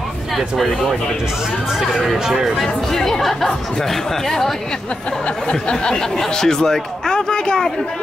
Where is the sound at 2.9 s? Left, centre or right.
Centre.